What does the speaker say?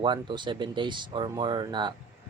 1 to 7 days or more na.